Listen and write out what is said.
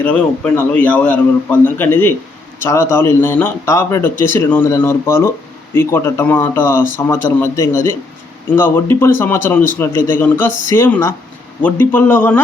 20, 30, 40, 50, 60 రూపాయల దాకా అనేది చాలా తావులు వెళ్ళినాయినా. టాప్ రేట్ వచ్చేసి 280 రూపాయలు. వీకోట టమాటా సమాచారం అయితే ఇంకా అది. ఇంకా వడ్డిపల్లి సమాచారం చూసుకున్నట్లయితే కనుక సేమ్ నా వడ్డిపల్లిలో కన్నా.